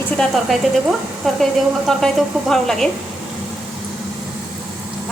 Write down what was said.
কিছুটা তরকারিতে দেবো, তরকারিতেও খুব ভালো লাগে।